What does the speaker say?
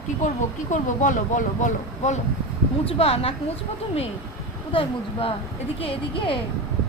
কি করব, কি করব, বলো বলো বলো বলো। মুছবা নাক, মুছবা তুমি? কোথায় মুছবা? এদিকে এদিকে।